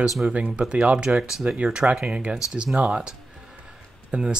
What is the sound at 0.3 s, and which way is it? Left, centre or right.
Speech, right.